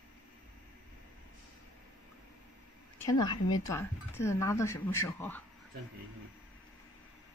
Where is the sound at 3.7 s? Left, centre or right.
Centre.